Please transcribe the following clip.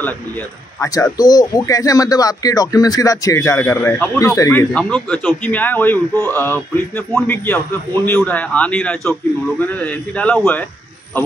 लाख में लिया था। अच्छा, तो वो कैसे मतलब आपके डॉक्यूमेंट्स के साथ छेड़छाड़ कर रहे हैं? अब वो किस तरीके से? हम लोग चौकी में आए, वही उनको पुलिस ने फोन भी किया, उसने फोन नहीं उठाया, आ नहीं रहा है चौकी में। हम लोगों ने एनसी डाला हुआ है। अब।